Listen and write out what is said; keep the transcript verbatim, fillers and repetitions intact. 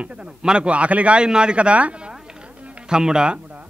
మనకు ఆకలిగా ఉన్నది కదా తమ్ముడా.